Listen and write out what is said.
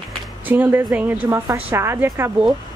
Tinha um desenho de uma fachada e acabou.